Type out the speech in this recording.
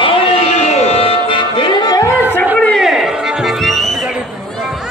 Shakuni.